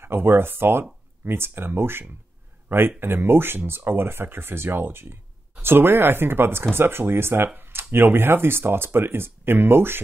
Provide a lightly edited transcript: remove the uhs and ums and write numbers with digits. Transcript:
of where a thought meets an emotion, right? And emotions are what affect your physiology. So the way I think about this conceptually is that, we have these thoughts, but it is emotion.